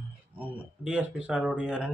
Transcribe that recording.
DSP சாருடைய.